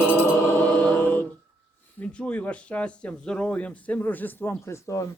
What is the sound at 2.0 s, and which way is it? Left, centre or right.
Speech, centre.